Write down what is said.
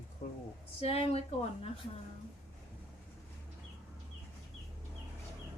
ครู่ แจ้งไว้ก่อนนะคะ